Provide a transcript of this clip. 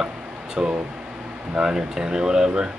till 9 or 10 or whatever.